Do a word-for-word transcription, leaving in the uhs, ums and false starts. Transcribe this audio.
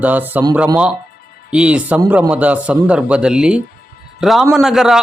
ಸಂಭ್ರಮ. ಈ ಸಂಭ್ರಮದ ಸಂದರ್ಭದಲ್ಲಿ ರಾಮನಗರ.